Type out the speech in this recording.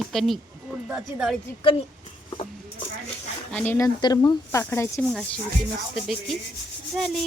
कणी. उडदाची डाळीची कणी. आणि नंतर मग पाखडायची, मग अशी होती मस्तपैकी झाली.